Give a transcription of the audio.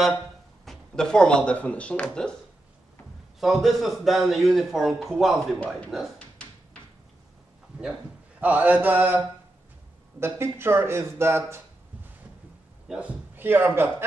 The formal definition of this. So this is then a uniform quasi-wideness. Yeah. The picture is that, yes, here I've got